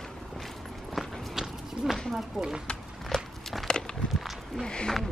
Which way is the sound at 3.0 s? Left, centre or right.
Centre.